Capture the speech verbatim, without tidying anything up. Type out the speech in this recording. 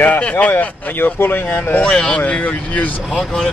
Yeah, oh yeah. When you're pulling and... Uh, Oh yeah, oh, yeah. You, you just honk on it.